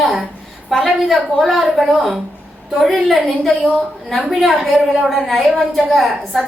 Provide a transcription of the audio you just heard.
பலவித கோளாறுகளும் தொழில நிந்தையும் நம்பினா பேர்களோட நயவஞ்சக.